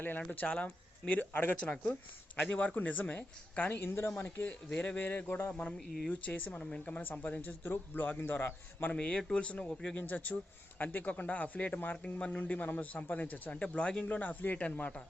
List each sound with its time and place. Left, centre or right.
0.2 s a man's voice: left
4.7 s a man's voice: centre
4.9 s a man's voice: left
6.6 s a man's voice: centre; by 8.9 s left
8.9 s a man's voice: centre